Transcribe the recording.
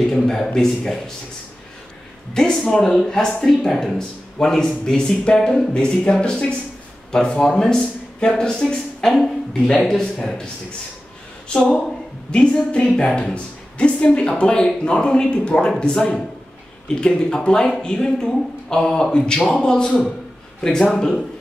Become basic characteristics. This model has three patterns. One is basic pattern, basic characteristics, performance characteristics, and delighters characteristics. So these are three patterns. This can be applied not only to product design, it can be applied even to job also. For example,